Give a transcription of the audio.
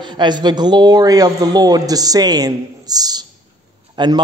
as the glory of the Lord descends. And